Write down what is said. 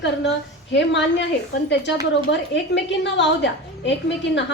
करणं हे मान्य आहे, पण त्याच्याबरोबर एकमेकींना वाव द्या, एकमेकींना.